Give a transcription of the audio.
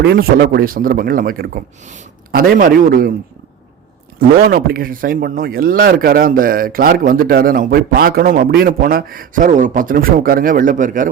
அப்படின்னு சொல்லக்கூடிய சந்தர்ப்பங்கள் நமக்கு இருக்கும். அதே மாதிரி ஒரு loan application sign பண்ணணும், எல்லாம் இருக்காரு, அந்த கிளார்க் வந்துட்டாரு, நம்ம போய் பார்க்கணும் அப்படின்னு போனால், சார் ஒரு 10 நிமிஷம் உட்காருங்க, வெளில போயிருக்காரு.